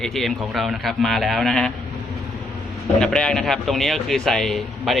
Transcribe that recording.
ATM ของเรานะครับมาแล้วนะฮะ อันดับแรกนะครับ ตรงนี้ก็คือใส่บัตร